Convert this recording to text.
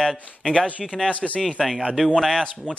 And guys, you can ask us anything. I do want to ask once